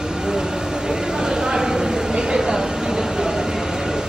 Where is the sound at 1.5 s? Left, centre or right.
Centre.